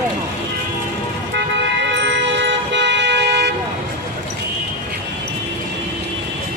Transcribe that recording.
(no speech)